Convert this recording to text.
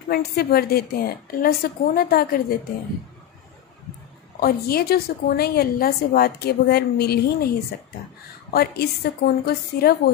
से भर देते हैं, अल्लाह सुकून अता कर देते हैं। और ये जो सुकून है ये अल्लाह से बात किए बगैर मिल ही नहीं सकता, और इस सुकून को सिर्फ।